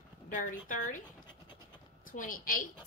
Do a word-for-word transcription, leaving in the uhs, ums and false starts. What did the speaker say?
Dirty thirty, twenty-eight.